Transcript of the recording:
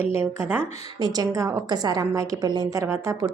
లేవు కదా. నిజంగా ఒక్కసారి అమ్మాయికి పెళ్ళైన తర్వాత.